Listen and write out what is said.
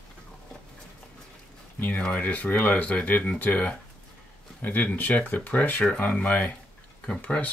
You know, I just realized I didn't check the pressure on my compressor.